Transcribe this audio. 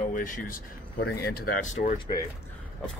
No issues putting into that storage bay. Of